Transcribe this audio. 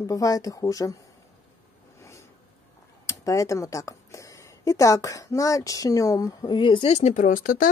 Бывает и хуже. Поэтому так. Итак, начнем. Здесь не просто так.